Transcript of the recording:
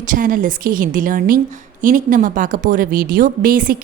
Channel SK Hindi learning. இன்னைக்கு நம்ம பார்க்க போகிற வீடியோ பேசிக்.